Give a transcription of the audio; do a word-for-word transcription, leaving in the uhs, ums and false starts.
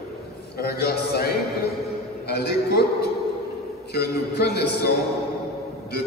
Un gars simple, à l'écoute, que nous connaissons.